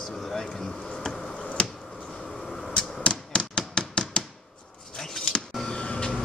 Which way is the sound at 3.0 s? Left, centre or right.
Left.